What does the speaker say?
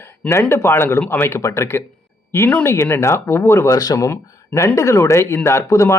நண்டு பாலங்களும் அமைக்கப்பட்டிருக்கு. இன்னொன்று என்னன்னா, ஒவ்வொரு வருஷமும் நண்டுகளோட இந்த அற்புதமான